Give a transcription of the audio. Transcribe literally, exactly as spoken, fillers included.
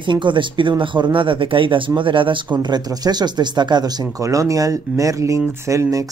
Cinco despide una jornada de caídas moderadas con retrocesos destacados en Colonial, Merlin, Cellnex.